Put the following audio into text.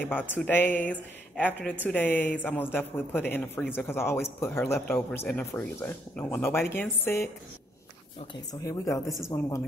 About 2 days. After the 2 days, I most definitely put it in the freezer because I always put her leftovers in the freezer. I don't want nobody getting sick. Okay, so here we go. This is what I'm going to